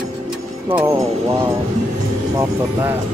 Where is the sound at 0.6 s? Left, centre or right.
Centre.